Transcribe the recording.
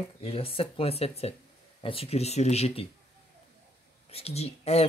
Et la 7.77, ainsi que sur les GT. Tout ce qui dit